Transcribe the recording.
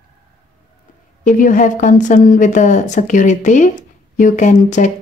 If you have concern with the security, you can check